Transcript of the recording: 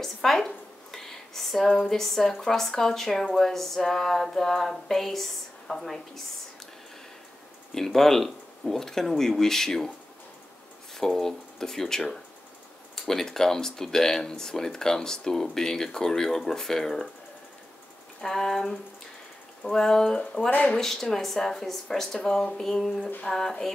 Diversified. So this cross-culture was the base of my piece. Inbal, what can we wish you for the future when it comes to dance, when it comes to being a choreographer? Well, what I wish to myself is, first of all, being